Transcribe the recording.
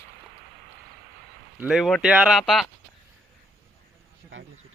लय मोठे यार आता.